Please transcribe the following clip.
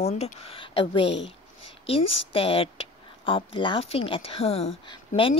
Away. Instead of laughing at her, many